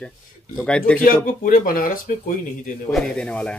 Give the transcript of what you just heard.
तो गाइस देख सकते हो, आपको पूरे बनारस में कोई नहीं देने वाला है।